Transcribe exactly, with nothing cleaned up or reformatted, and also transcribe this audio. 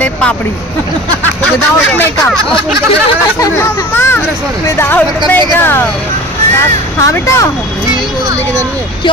Papdi without makeup, without makeup. हाँ बेटा। लेके जानी है।